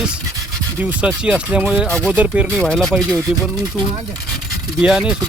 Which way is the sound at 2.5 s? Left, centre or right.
Centre.